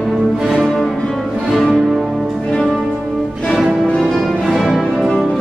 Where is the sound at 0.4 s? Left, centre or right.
Centre.